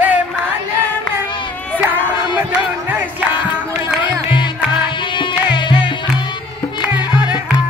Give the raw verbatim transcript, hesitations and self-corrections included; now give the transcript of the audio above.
मन में श्याम धुन श्याम धुन लागी मेरे मन।